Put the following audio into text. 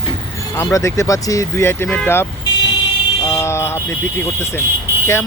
আমরা দেখতে পাচ্ছি দুই আইটেমের ডাব আপনি বিক্রি করতেছেন। কেমন?